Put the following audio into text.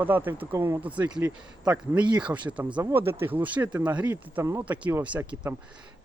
Подати в такому мотоциклі, так, не їхавши там, заводити, глушити, нагріти, там, ну такі о всякі там.